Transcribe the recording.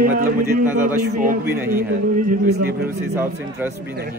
मतलब मुझे इतना ज़्यादा शौक भी नहीं है, तो इसलिए फिर उस हिसाब से इंटरेस्ट भी नहीं।